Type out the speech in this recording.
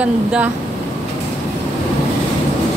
Ganda.